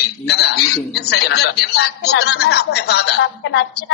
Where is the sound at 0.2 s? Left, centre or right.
Left.